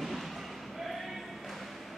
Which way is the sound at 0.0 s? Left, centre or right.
Centre.